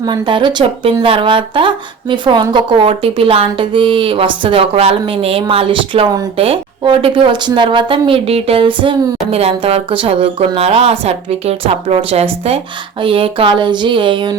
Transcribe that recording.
అంటారు. చెప్పిన తర్వాత మీ ఫోన్కి ఒక ఓటీపీ లాంటిది వస్తుంది. ఒకవేళ మీ నేమ్ ఆ లిస్ట్లో ఉంటే ఓటీపీ వచ్చిన తర్వాత మీ డీటెయిల్స్, మీరు ఎంతవరకు చదువుకున్నారో ఆ సర్టిఫికేట్స్ అప్లోడ్ చేస్తే ఏ కాలేజీ, ఏ.